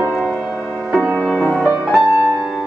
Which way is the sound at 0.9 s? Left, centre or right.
Centre.